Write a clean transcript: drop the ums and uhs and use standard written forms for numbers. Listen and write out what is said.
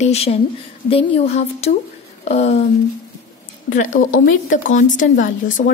Then you have to omit the constant value. So what